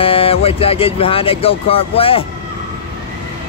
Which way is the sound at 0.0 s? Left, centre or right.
Centre.